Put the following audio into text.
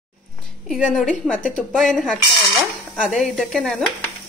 ಈಗ ನೋಡಿ, ಮತ್ತೆ ತುಪ್ಪ ಏನು ಹಾಕ್ತಾ ಇಲ್ಲ, ಅದೇ ಇದಕ್ಕೆ ನಾನು.